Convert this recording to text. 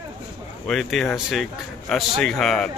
ঐতিহাসিক আশিঘাট।